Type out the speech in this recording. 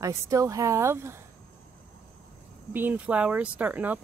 I still have bean flowers starting up.